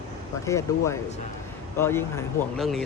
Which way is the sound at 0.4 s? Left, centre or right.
Centre.